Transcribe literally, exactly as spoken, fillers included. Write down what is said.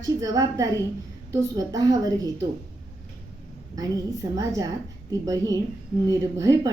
जबाबदारी तो स्वतःवर घेतो आणि समाजात ती बहीण निर्भयपणे.